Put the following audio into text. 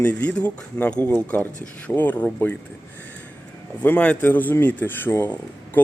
Відгук на Google карті. Що робити? Ви маєте розуміти, що